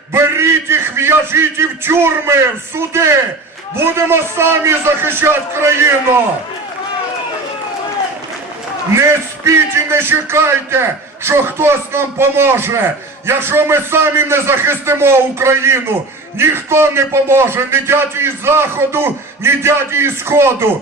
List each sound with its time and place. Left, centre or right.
0.1 s a man's voice: right
9.5 s a man's voice: right